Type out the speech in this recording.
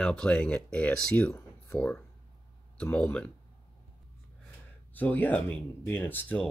Now playing at ASU for the moment. So yeah, I mean, being it's still